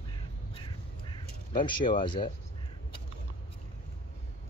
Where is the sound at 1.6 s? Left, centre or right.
Centre.